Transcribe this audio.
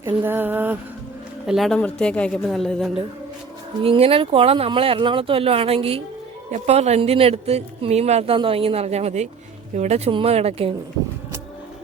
എന്താ എല്ലായിടം വൃത്തിയാക്കി ആക്കിയപ്പോൾ നല്ല ഇതുണ്ട്. ഇങ്ങനെ ഒരു കുളം നമ്മളെ എറണാകുളത്ത് വല്ലതും ആണെങ്കിൽ എപ്പോൾ റെൻറ്റിനെടുത്ത് മീൻ വളർത്താൻ തുടങ്ങിയെന്ന് അറിഞ്ഞാൽ മതി. ഇവിടെ ചുമ്മാ കിടക്കുകയാണ്.